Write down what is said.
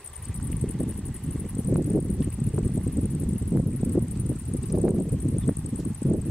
(no speech)